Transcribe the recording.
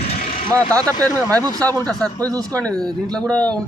మా తాత పేరు మీద మహబూబ్ సాబ్ ఉంటుంది సార్, పోయి చూసుకోండి, దీంట్లో కూడా.